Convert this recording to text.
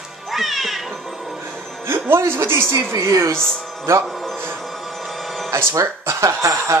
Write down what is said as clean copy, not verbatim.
What is with these CPUs? No. I swear.